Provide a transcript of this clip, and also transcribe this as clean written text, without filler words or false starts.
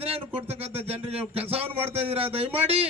ಕೊಡ್ತಕ್ಕಂಥ ಜನರಿಗೆ ಕೆಲಸವನ್ನು ಮಾಡ್ತಾ ಇದ್ದೀರಾ. ದಯಮಾಡಿ.